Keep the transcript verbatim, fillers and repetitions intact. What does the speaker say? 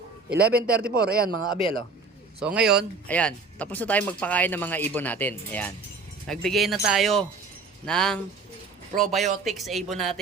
eleven thirty-four, ayan mga kabiyel, oh. So ngayon, ayan, tapos na tayo magpakain ng mga ibon natin. Ayan. Nagbigay na tayo ng probiotics sa ibon natin.